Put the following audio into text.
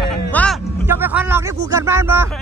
มา เจ้าไปคอนล็อกในกูเกิลมาบ่